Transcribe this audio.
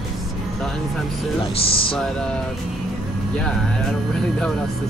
Not anytime soon. Nice. But yeah, I don't really know what else to